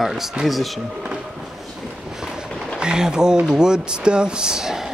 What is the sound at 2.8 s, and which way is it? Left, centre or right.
Speech, centre.